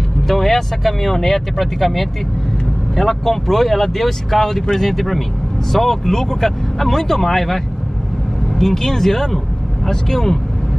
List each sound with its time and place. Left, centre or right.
0.3 s speech: centre
1.8 s speech: centre
3.0 s speech: centre